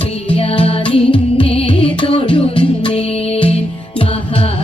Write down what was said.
പ്രിയ നിന്നെ തൊഴുന്നേൻ.